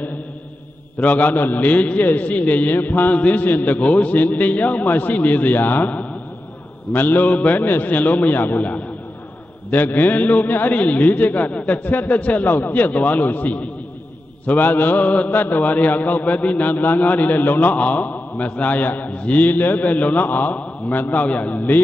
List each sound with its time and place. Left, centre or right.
1.0 s mantra: left
6.9 s mantra: left